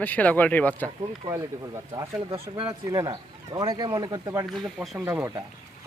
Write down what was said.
সেরা কোয়ালিটির বাচ্চা। খুবই কোয়ালিটিফুল বাচ্চা। আসলে দর্শক ভাইরা চিনে না, অনেকে মনে করতে পারে যে পশমটা মোটা।